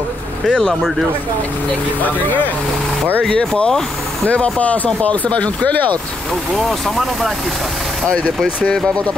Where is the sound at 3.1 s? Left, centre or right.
Left.